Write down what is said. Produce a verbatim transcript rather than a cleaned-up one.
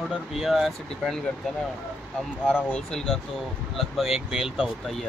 Order भैया ऐसे depend करता है ना, हमारा होलसेल का तो लगभग एक बेल तो होता ही है।